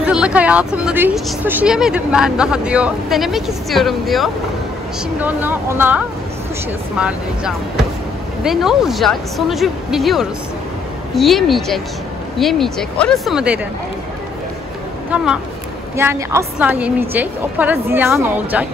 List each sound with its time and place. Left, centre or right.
0.0 s a woman's voice: centre
16.0 s a woman's voice: centre